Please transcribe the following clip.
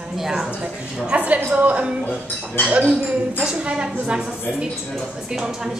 Ja. Hast du denn so irgendein Fashion-Highlight, wo du sagst, es geht momentan nicht